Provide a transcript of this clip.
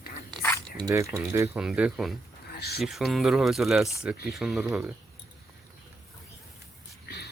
দেখুন দেখুন দেখুন কি সুন্দরভাবে চলে আসছে, কি সুন্দরভাবে।